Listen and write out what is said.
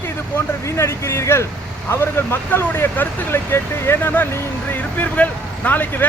இது போன்ற வீணடிக்கிறீர்கள்? அவர்கள் மக்களுடைய கருத்துக்களை கேட்டு, ஏனென்றால் நீ இன்று இருப்பீர்கள், நாளைக்கு.